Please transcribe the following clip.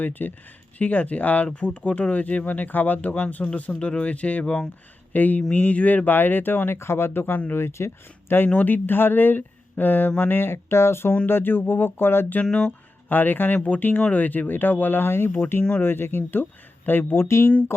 রয়েছে, ঠিক আছে। আর ফুড কোর্টও রয়েছে, মানে খাবার দোকান সুন্দর সুন্দর রয়েছে এবং এই মিনি জুয়ের বাইরেতেও অনেক খাবার দোকান রয়েছে। তাই নদীর ধারের মানে একটা সৌন্দর্য উপভোগ করার জন্য। আর এখানে বোটিংও রয়েছে, এটাও বলা হয়নি, বোটিংও রয়েছে কিন্তু। তাই বোটিং।